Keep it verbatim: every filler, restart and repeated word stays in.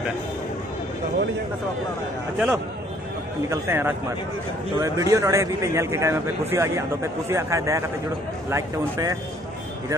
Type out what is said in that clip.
चलो निकलते हैं राजकुमार। तो वीडियो नोड़े भी पे नेल के खाए पे खुशी आ गई, तो पे खुशी आ खाए दया करते जुड़ लाइक ते उन पे। इधर।